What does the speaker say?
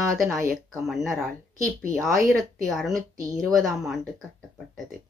நாயக்க மன்னரால் கிபி 1620ஆம் ஆண்டு கட்டப்பட்டது.